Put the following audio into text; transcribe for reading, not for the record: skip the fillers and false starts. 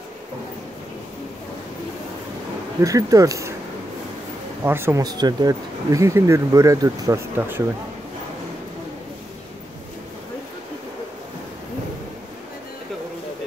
Ерөнхийдөө бол Орос хүмүүс ч байна. Тэгээд ихэнх нь ер нь буриадууд л болтой шиг байна.